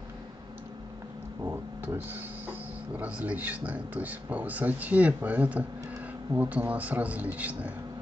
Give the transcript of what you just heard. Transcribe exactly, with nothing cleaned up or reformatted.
Вот, то есть различные. То есть по высоте, по это, вот у нас различные.